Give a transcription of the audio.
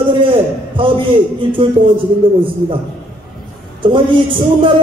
들의 파업이 일주일 동안 진행되고 있습니다. 정말 이 추운 날을